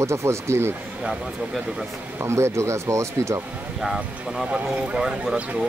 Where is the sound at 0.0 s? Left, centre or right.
Right.